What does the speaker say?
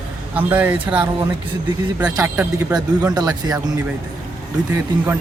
আমরা এছাড়া আরও অনেক কিছু দেখেছি। প্রায় 4টার দিকে প্রায় 2 ঘন্টা লাগছে এই আগুন নিভাইতে, 2 থেকে 3 ঘন্টা।